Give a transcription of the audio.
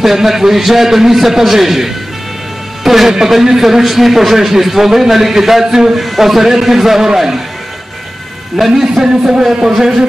Цистернах виїжджає до місця пожежі. Подаються ручні пожежні стволи на ліквідацію осередків загорань. На місце лісової пожежі.